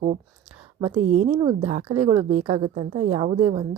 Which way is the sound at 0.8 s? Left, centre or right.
Right.